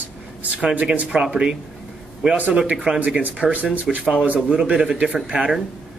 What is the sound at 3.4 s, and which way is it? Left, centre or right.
Speech, centre.